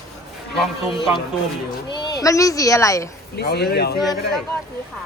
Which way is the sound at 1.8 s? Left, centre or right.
Centre.